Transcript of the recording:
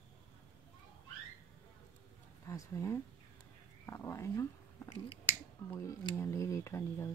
ဒါဆိုရင်ပါပါနော်။အမွေအညံလေးတွေထွက်နေတော့။